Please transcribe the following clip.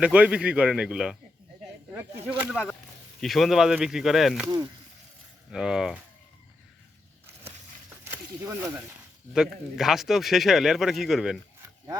আপনি কই বিক্রি করেন এগুলো? কিশোরগঞ্জ বাজার। কিশোরগঞ্জ বাজারে বিক্রি করেন? ও। কিশোরগঞ্জ বাজারে। তো ঘাস তো শেষ হয়ে গেল, এরপরে কি করবেন?